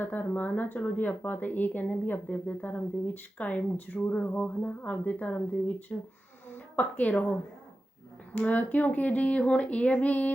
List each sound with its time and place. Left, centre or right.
0.0 s a woman's voice: left
6.5 s a sound: left
8.3 s a woman's voice: left